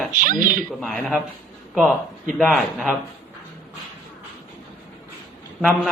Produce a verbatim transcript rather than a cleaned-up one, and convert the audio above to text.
อันนี้ไม่ผิดกฎหมายนะครับ ก็กินได้นะครับ นำ